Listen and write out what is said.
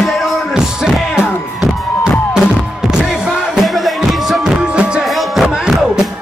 They don't understand. J5, maybe they need some music to help them out.